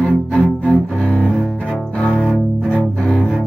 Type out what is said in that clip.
(no speech)